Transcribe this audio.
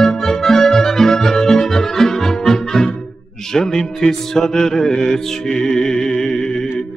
Želim ti sad reći.